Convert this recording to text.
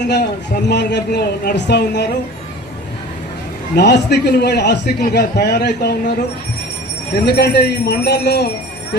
సన్మార్గంలో నడుస్తూ ఉన్నారు. నాస్తికులు పోయి ఆస్తికులుగా తయారవుతూ ఉన్నారు. ఎందుకంటే ఈ మండల్లో.